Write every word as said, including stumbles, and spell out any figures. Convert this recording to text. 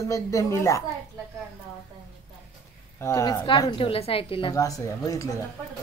डमीला. तुम्हीच काढून ठेवलं सायटीला. असं आहे, बघितलं का?